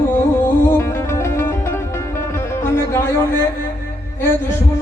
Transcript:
અને ગાયોને એ દુશ્મન.